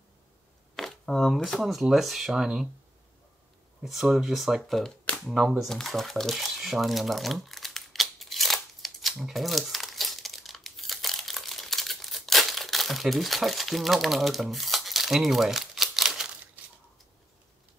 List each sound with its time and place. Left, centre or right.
0.7 s speech: centre
3.8 s speech: centre
5.7 s crumpling: centre